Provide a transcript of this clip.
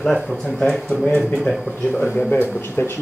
Je v procentech, tohle je v bitech, protože to RGB je v počítači.